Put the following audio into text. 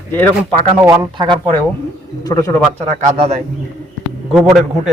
যে এরকম পাকানো ওয়াল থাকার পরেও ছোট ছোট বাচ্চারা কাদা দেয়, গোবরের ঘুঁটে।